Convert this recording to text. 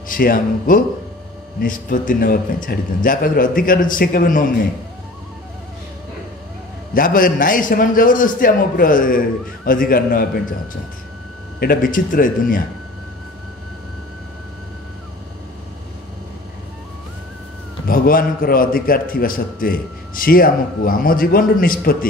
ସେ ଆମକୁ ନିଷ୍ପତ୍ତି ନେବା ପାଇଁ ଛାଡ଼ି ଦିଅନ୍ତି। ଯାହା ପାଖରେ ଅଧିକାର ଅଛି ସେ କେବେ ନୁହେଁ, ଯାହା ପାଖରେ ନାହିଁ ସେମାନେ ଜବରଦସ୍ତି ଆମ ଉପରେ ଅଧିକାର ନେବା ପାଇଁ ଚାହୁଁଛନ୍ତି। ଏଇଟା ବିଚିତ୍ର ଏ ଦୁନିଆ। ଭଗବାନଙ୍କର ଅଧିକାର ଥିବା ସତ୍ତ୍ୱେ ସିଏ ଆମକୁ ଆମ ଜୀବନର ନିଷ୍ପତ୍ତି।